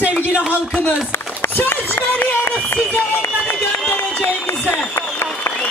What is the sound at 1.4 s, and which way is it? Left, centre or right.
Run, left.